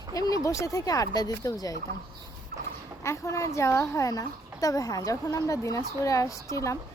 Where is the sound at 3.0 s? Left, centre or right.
Left.